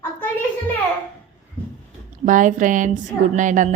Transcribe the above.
Bye friends, good night అందరికీ.